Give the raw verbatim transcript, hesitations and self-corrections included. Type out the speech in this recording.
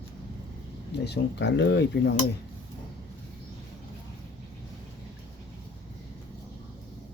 ได้สงกรานต์เลยพี่น้องเอ้ย